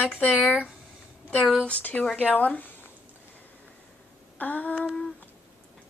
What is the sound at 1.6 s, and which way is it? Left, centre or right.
Speech, left.